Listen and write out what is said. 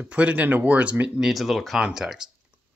To put it into words needs a little context.